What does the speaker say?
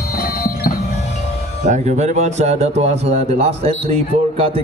Thank you very much. That was the last entry for category.